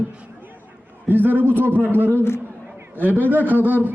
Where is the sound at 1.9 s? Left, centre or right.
Right.